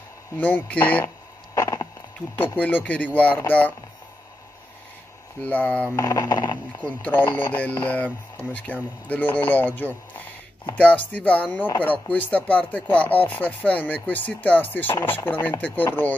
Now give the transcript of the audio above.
nonché tutto quello che riguarda il controllo del, come si chiama, dell'orologio. I tasti vanno, però questa parte qua, off FM, questi tasti sono sicuramente corrosi.